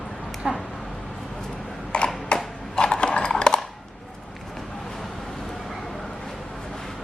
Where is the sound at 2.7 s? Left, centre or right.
Left.